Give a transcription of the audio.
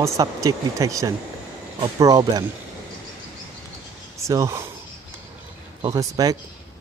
Subject detection a problem. So focus back.